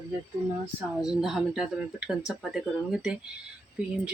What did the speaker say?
ना 6 वाजून 10 मिनटात मी पटकन चपात्या करून घेते. PMG.